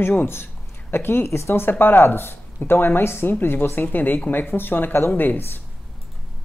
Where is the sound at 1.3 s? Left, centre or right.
Left.